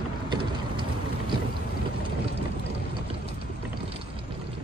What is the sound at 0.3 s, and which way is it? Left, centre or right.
Mechanisms, centre.